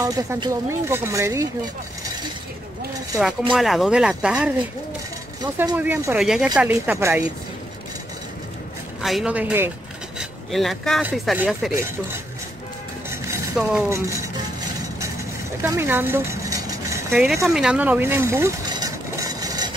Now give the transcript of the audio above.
De Santo Domingo, como le dije. Se va como a las 2 de la tarde. No sé muy bien, pero ya está lista para irse. Ahí lo dejé en la casa y salí a hacer esto. So, estoy caminando. Me vine caminando, no vine en bus.